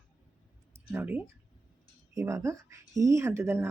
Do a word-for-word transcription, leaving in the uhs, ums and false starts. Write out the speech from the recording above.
ನೋಡಿ, ಇವಾಗ ಈ ಹಂತದಲ್ಲಿ ನಾವು.